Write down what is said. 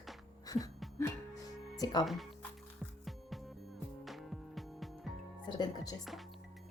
Цікаво. Серединка чиста.